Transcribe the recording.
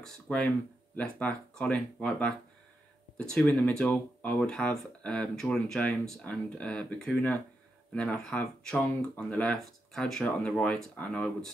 Graham left back, Colin right back. The two in the middle, I would have Jordan James and Bakuna, and then I'd have Chong on the left, Kadja on the right, and I would